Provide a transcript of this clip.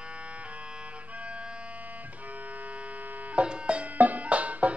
(no speech)